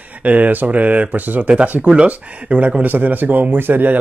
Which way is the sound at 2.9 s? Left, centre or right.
Right.